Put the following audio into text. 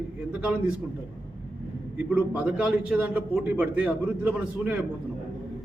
ఎంతకాలం తీసుకుంటారు? ఇప్పుడు పథకాలు ఇచ్చే దాంట్లో పోటీ పడితే అభివృద్ధిలో మనం శూన్యం అయిపోతున్నాం.